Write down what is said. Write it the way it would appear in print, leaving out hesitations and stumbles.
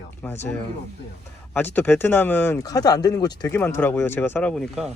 맞아요. 필요 없어요. 아직도 베트남은 카드 안 되는 곳이 되게 많더라고요. 제가 살아보니까.